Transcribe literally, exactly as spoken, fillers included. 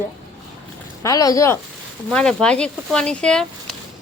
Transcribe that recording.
હાલો, જો મારે ભાજી ખૂટવાની છે.